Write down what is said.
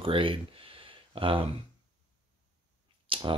Grade.